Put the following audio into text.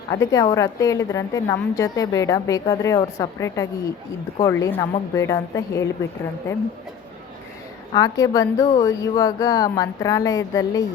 ಅದಕ್ಕೆ ಅವ್ರ ಅತ್ತೆ ಹೇಳಿದ್ರಂತೆ, ನಮ್ಮ ಜೊತೆ ಬೇಡ, ಬೇಕಾದರೆ ಅವ್ರು ಸಪ್ರೇಟಾಗಿ ಇದ್ಕೊಳ್ಳಿ, ನಮಗೆ ಬೇಡ ಅಂತ ಹೇಳಿಬಿಟ್ರಂತೆ. ಆಕೆ ಬಂದು ಇವಾಗ ಮಂತ್ರಾಲಯದಲ್ಲೇ.